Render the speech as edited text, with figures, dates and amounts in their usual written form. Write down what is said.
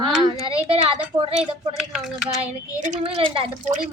நிறைய பேர் அதை போடுறேன் இதை போடுறேன்னு, எனக்கு எதுக்குமே வேண்டாம். அந்த பொடி.